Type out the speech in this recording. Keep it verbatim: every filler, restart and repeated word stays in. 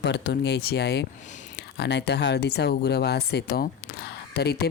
परतून घ्यायची आहे, नाहीतर हळदीचा उग्र वास येतो. तर इथे.